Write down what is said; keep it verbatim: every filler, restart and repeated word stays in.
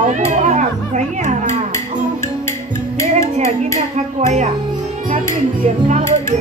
老母啊，毋知影啦。你咱请囡仔较乖啊，较正经，较好。